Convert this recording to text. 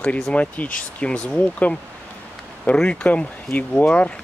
Харизматическим звуком, рыком ягуар.